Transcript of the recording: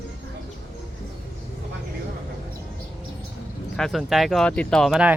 ใครสนใจก็ติดต่อมาได้